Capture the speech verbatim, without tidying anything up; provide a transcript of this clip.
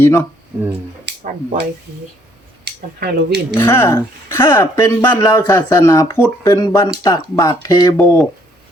เนาะ อืม วันปล่อยผี วันฮาโลวีน ถ้าถ้าเป็นบ้านเราศาสนาพุทธเป็นวันตักบาตรเทโบ